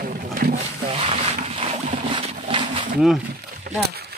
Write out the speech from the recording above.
Na.